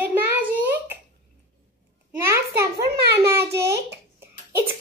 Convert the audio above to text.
Magic. Now it's time for my magic. It's